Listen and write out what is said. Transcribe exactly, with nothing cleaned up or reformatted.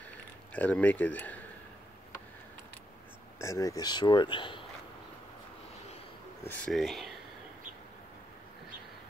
Had to make it. Had to make it short. Let's see.